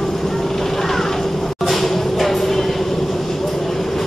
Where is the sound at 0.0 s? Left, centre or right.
Centre.